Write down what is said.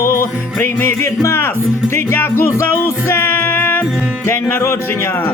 Прийми від нас ти дяку за усе. День народження.